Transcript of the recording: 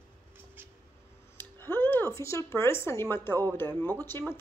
Ha, official person imate ovdje. Moguće imate.